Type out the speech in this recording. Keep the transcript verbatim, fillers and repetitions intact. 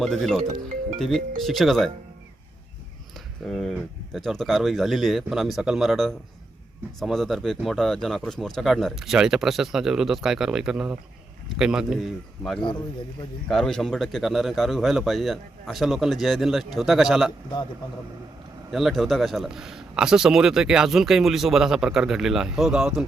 मदतीला होतात आणि ते बी शिक्षकच आहे. तर त्याच्यावर तर कारवाई झालेली आहे, पण आम्ही सकल मराठा समाजातर्फे एक मोठा जन आक्रोश मोर्चा काढणार आहे. शाळेच्या प्रशासनाच्या विरोधात काय कारवाई करणार आहात? काही मागणी? ही मागणी कारवाई शंभर टक्के करणार आणि कारवाई व्हायला पाहिजे. अशा लोकांना जयादिनला ठेवता कशाला? दहा ते पंधरा यांना ठेवता कशाला? असं समोर येतं की अजून काही मुलीसोबत असा प्रकार घडलेला आहे. हो, गावातून.